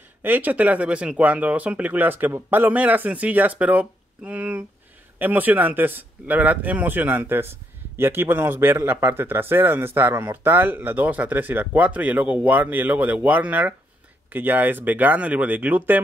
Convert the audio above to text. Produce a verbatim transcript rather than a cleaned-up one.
Échatelas de vez en cuando. Son películas que palomeras, sencillas, pero mmm, emocionantes. La verdad, emocionantes. Y aquí podemos ver la parte trasera donde está Arma Mortal, la dos, la tres y la cuatro. Y el logo Warner, y el logo de Warner, que ya es vegano, el libro de gluten.